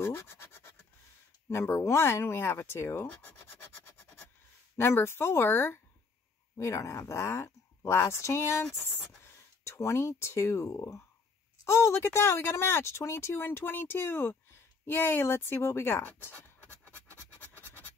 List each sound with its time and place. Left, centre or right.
0.0 s scratch: left
1.5 s speech: left
4.7 s speech: left
6.5 s speech: left
16.0 s speech: left
17.4 s scratch: left